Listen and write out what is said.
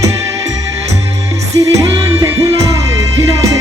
สิริพรเป็นผู้ร้องพี่น้องเป็น